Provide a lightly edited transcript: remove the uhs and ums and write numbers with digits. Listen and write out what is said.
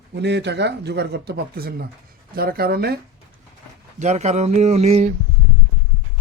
উনি এই টাকা জোগাড় করতে পারতেছেন না, যার কারণে উনি।